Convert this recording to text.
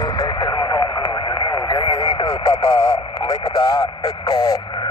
Papa Victor Echo.